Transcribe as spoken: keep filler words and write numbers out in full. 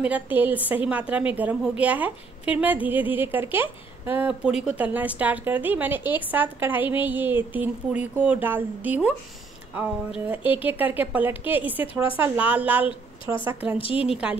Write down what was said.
मेरा तेल सही मात्रा में गर्म हो गया है। फिर मैं धीरे धीरे करके पूड़ी को तलना स्टार्ट कर दी। मैंने एक साथ कढ़ाई में ये तीन पूड़ी को डाल दी हूँ और एक एक करके पलट के इसे थोड़ा सा लाल लाल थोड़ा सा क्रंची निकाली।